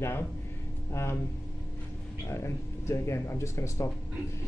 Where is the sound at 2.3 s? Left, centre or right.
Left.